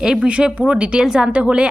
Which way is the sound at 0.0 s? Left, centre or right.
Centre.